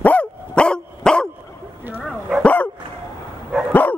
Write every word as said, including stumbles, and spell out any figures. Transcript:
Girl.